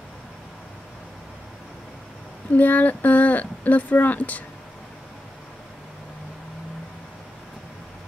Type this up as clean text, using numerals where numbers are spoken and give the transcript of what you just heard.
The front.